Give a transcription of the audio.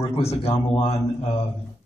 Work with a gamelan.